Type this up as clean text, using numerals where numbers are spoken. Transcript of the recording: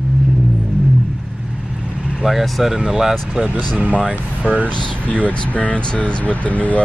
Like I said in the last clip, this is my first few experiences with the new